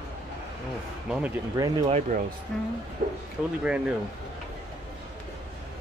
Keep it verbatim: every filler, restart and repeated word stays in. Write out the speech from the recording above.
Oh, Mama getting brand new eyebrows. Mm. Totally brand new.